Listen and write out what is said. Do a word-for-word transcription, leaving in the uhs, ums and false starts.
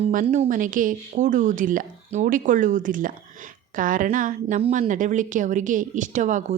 ನಮ್ಮನ್ನು ಮನೆಗೆ ಕೂಡುವುದಿಲ್ಲ, ನೋಡಿಕೊಳ್ಳುವುದಿಲ್ಲ. ಕಾರಣ ನಮ್ಮ ನಡವಳಿಕೆ ಅವರಿಗೆ ಇಷ್ಟವಾಗುವುದಿಲ್ಲ.